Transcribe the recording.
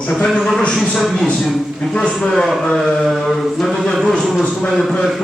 Питання номер 68. Відносно надання дозволу на складання проекту.